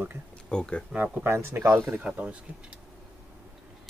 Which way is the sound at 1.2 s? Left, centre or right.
Right.